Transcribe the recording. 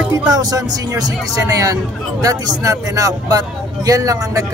30,000 senior citizen na yan, that is not enough. But yan lang ang